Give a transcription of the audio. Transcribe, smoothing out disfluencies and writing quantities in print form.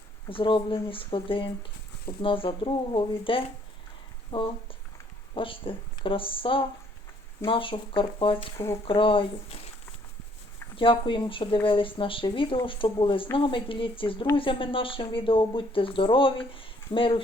Зроблені сходинки. Одна за другою йде. От, бачите, краса нашого карпатського краю. Дякуємо, що дивились наше відео, що були з нами. Діліться з друзями нашим відео. Будьте здорові, миру.